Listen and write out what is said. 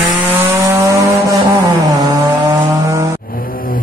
(no speech)